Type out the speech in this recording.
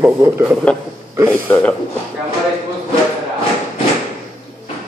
Hej, to jo. Kamarismus bude hrát.